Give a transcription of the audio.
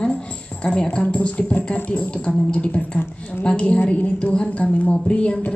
Kami akan terus diberkati untuk kami menjadi berkat. Pagi hari ini Tuhan, kami mau beri yang